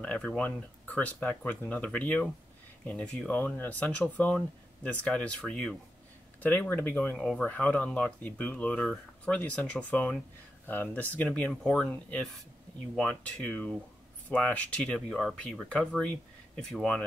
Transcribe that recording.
Everyone, Chris back with another video, and if you own an Essential phone, this guide is for you. Today we're going to be going over how to unlock the bootloader for the Essential phone. This is going to be important if you want to flash TWRP recovery, if you want